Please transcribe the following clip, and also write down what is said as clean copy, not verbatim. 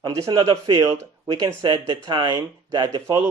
On this another field, we can set the time that the follow